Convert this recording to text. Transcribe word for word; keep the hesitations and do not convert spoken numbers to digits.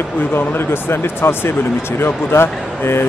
Uygulamaları gösteren bir tavsiye bölümü içeriyor. Bu da e,